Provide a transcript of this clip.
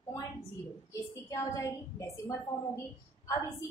0.0, ये इसकी क्या हो जाएगी, डेसिमल फॉर्म होगी। अब इसी